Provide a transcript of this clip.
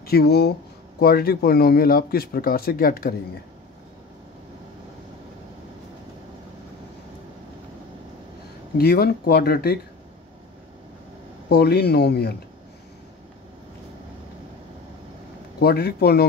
कि वो quadratic polynomial आप किस प्रकार से गेट करेंगे। Given quadratic polynomial, quadratic polynomial।